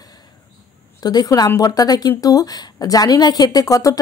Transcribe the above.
তো দেখুন আম ভর্তাটা কিন্তু জানি না খেতে কতটা।